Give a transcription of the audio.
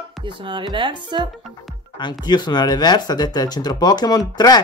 Io sono la reverse. Anch'io sono la reverse, addetta del centro Pokémon. 3,